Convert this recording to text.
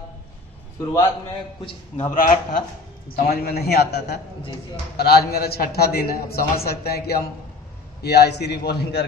शुरुआत में कुछ घबराहट था, समझ में नहीं आता था। जी जी। और आज मेरा छठा दिन है, अब समझ सकते हैं कि हम ये आईसी रिबॉलिंग कर।